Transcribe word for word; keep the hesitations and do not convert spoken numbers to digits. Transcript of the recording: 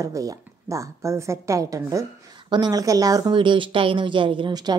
Serve ചെയ്യാം. ഇതാ അപ്പോൾ അത് സെറ്റായിട്ടുണ്ട്. അപ്പോൾ നിങ്ങൾക്ക് എല്ലാവർക്കും വീഡിയോ ഇഷ്ടമായി എന്ന് വിചാരിക്കുന്നു. ഇഷ്ടമായി.